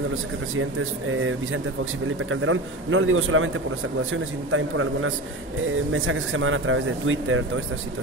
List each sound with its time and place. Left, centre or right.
1.1 s speech: right